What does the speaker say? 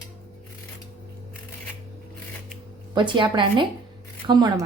પછી આપણે આને ખમણવા.